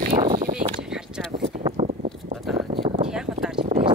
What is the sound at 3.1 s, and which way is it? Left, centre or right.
Clip-clop, centre.